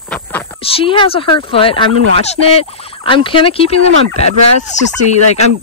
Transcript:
She has a hurt foot. I've been watching it. I'm kind of keeping them on bed rest to see, like, I'm